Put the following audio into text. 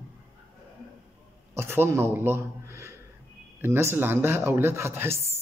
أطفالنا والله. الناس اللي عندها أولاد هتحس.